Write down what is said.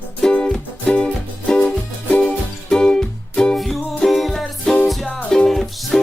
W jubilerskim dziale.